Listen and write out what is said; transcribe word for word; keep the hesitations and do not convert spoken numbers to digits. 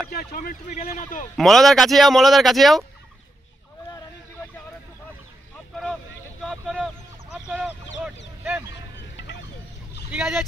মলদার কাছে যাও, মলদার কাছে যাও। ঠিক আছে।